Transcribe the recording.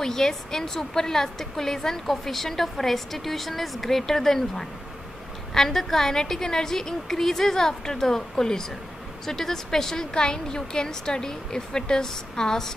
Yes, in superelastic collision, coefficient of restitution is greater than 1 and the kinetic energy increases after the collision. So it is a special kind you can study if it is asked.